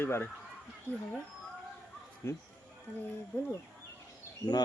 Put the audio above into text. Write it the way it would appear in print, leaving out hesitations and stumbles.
পারে। কি হবে? হুম? তাহলে বলবো? না।